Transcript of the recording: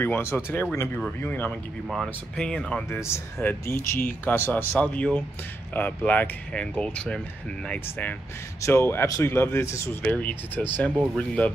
Everyone, so today we're going to be reviewing, I'm going to give you my honest opinion on this DG Casa Salvio black and gold trim nightstand. So absolutely love this. This was very easy to assemble. Really love